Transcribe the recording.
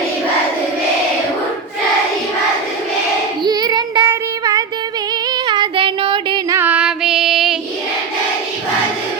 இரண்டறிவதுவே அதனோடு நாவே.